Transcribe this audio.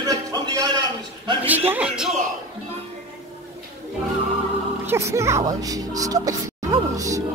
From the islands and musical luau. Your flowers. Stupid flowers.